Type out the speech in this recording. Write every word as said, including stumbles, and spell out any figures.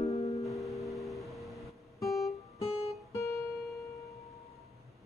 (no speech)